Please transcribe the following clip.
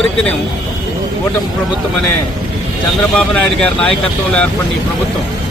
కోరికను కూటమి ప్రభుత్వం అనే చంద్రబాబు నాయుడు గారి నాయకత్వంలో ఏర్పడిన ఈ ప్రభుత్వం.